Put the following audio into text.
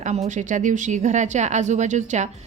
अमावस्येच्या दिवशी घराच्या आजूबाजूच्या.